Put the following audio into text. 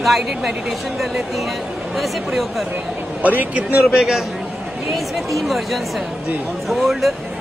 Guided meditation कर लेती हैं, तो ऐसे प्रयोग कर रहे हैं। और ये कितने रुपए का है? ये इसमें 3 वर्जन्स हैं जी। गोल्ड,